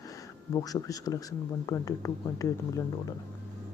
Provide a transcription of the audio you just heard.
Box office collection $122.8 million.